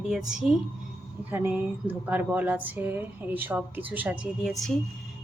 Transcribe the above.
দিয়েছি। এখানে ধোকার বল আছে, এই সব কিছু সাজিয়ে দিয়েছি।